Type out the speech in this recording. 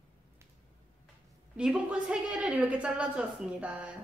리본끈 3개를 이렇게 잘라주었습니다.